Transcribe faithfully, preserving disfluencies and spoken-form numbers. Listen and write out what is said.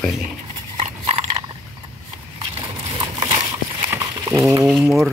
Ini umur.